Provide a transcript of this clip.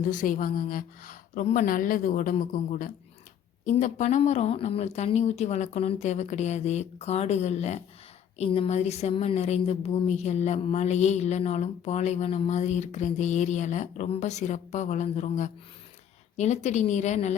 செய்வாங்கங்க. ரொம்ப நல்லது உடம்புக்கும் கூட. இந்த பனைமரம் நம்மளுக்கு தண்ணி ஊற்றி வளர்க்கணும்னு தேவை கிடையாது. காடுகளில் இந்த மாதிரி செம்மண் நிறைந்த பூமிகளில் மழையே இல்லைனாலும் பாலைவனம் மாதிரி இருக்கிற இந்த ஏரியாவில் ரொம்ப சிறப்பாக வளர்ந்துருங்க. நிலத்தடி நீரை நல்லா.